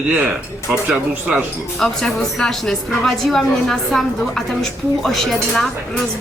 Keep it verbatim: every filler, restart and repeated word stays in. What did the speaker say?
Nie, obciach był straszny. Obciach był straszny. Sprowadziła mnie na sam dół, a tam już pół osiedla.